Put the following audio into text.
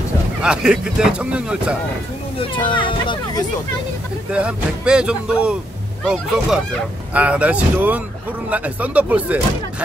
아, 예, 그때 청룡열차. 청룡열차랑 비교했을 때 어때? 그때 한 100배 정도 더 무서운 것 같아요. 아, 날씨 좋은 썬더폴스에.